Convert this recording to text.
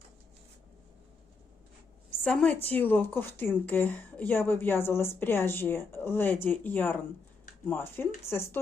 Саме тіло кофтинки я вив'язувала з пряжі Lady Yarn Muffin. Це